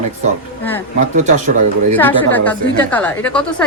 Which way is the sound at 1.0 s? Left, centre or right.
Centre.